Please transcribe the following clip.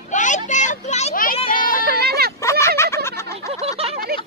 White belt! White belt!